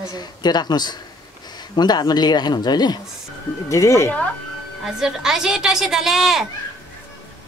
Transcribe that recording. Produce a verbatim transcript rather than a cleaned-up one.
त्यो राख्नुहोस्। हुन त हातमा लिइराख्नुहुन्छ अहिले दिदी। हजुर, अझै टसी दले।